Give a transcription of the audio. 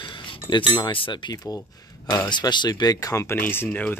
It's nice that people, especially big companies, know